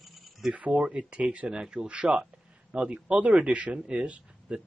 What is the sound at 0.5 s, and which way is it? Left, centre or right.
Speech, right.